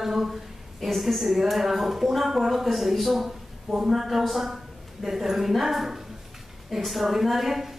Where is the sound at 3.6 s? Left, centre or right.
Centre.